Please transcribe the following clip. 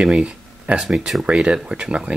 Ask me to rate it, which I'm not going